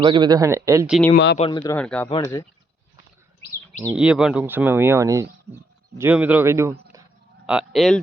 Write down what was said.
બાકી મિત્રો હે ને એલચીની માં પણ મિત્રો હે ને ગાભણ છે, એ પણ ટૂંક સમયમાં વિયાવાની. જો મિત્રો કહી દઉં, આ એલ.